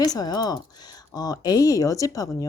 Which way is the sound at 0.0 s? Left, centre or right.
Centre.